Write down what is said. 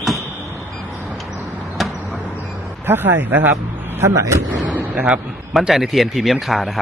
ถ้าใครนะครับท่านไหน นะครับ มั่นใจใน TN Premium Car นะครับ